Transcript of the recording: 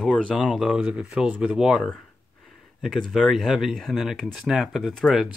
Horizontal though is if it fills with water. It gets very heavy and then it can snap at the threads.